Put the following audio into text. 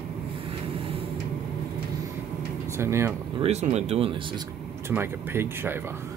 So now, the reason we're doing this is to make a peg shaver.